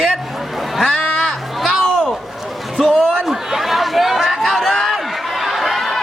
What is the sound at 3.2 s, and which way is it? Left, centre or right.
Chatter, centre.